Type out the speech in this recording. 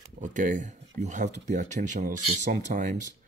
Okay, you have to pay attention also. Sometimes.